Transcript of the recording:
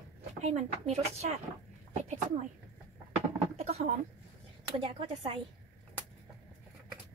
ให้มันมีรสชาติเผ็ดๆสักหน่อย แล้วก็หอม สุกัญญาก็จะใส่